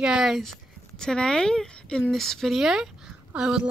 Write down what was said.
Guys, today in this video I would